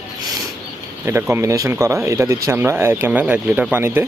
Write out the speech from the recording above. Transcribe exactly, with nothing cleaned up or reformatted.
এটা কম্বিনেশন করা। এটা দিচ্ছি আমরা এক এম এল এক লিটার পানিতে।